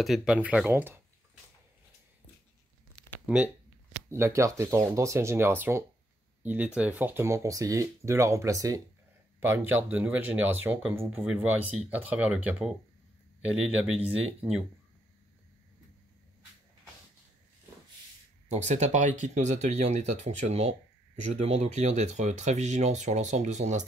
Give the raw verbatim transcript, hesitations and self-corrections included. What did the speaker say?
De panne flagrante, mais la carte étant d'ancienne génération, il était fortement conseillé de la remplacer par une carte de nouvelle génération, comme vous pouvez le voir ici à travers le capot, elle est labellisée New. Donc cet appareil quitte nos ateliers en état de fonctionnement. Je demande au client d'être très vigilant sur l'ensemble de son installation.